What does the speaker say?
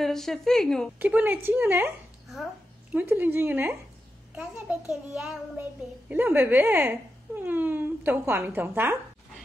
Chefinho, que bonitinho, né? Uhum. Muito lindinho, né? Quer saber que ele é um bebê? Ele é um bebê? Então come então, tá?